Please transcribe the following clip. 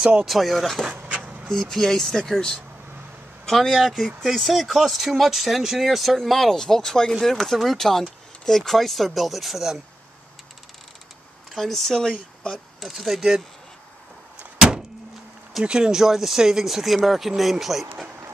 It's all Toyota. The EPA stickers. Pontiac, they say it costs too much to engineer certain models. Volkswagen did it with the Routan. They had Chrysler build it for them. Kind of silly, but that's what they did. You can enjoy the savings with the American nameplate.